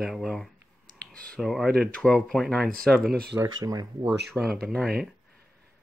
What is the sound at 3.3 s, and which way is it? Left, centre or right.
Speech, right.